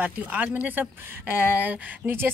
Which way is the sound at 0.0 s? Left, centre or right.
Right.